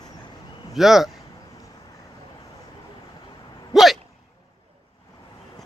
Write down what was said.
Bien. Oui.